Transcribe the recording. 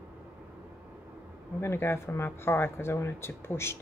I'm going to go from up high because I want it to push